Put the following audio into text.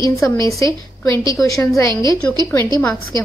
इन सब में से 20 क्वेश्चंस आएंगे जो कि 20 मार्क्स के।